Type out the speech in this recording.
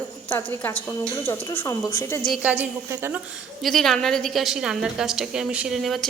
খুব তাড়াতাড়ি কাজকর্মগুলো যতটা সম্ভব, সেটা যে কাজই হোক না কেন, যদি রান্নার এদিকে আসি, রান্নার কাজটাকে আমি সেরে নেওয়ার।